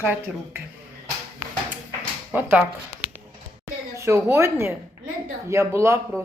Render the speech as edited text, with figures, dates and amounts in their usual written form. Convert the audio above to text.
Руки. Отак. Сьогодні я була просто.